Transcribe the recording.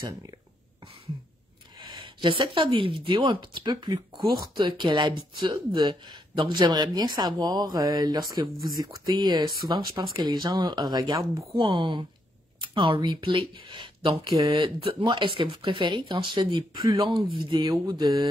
Mieux. J'essaie de faire des vidéos un petit peu plus courtes que l'habitude. Donc, j'aimerais bien savoir, lorsque vous écoutez, souvent, je pense que les gens regardent beaucoup en replay. Donc, dites-moi, est-ce que vous préférez quand je fais des plus longues vidéos de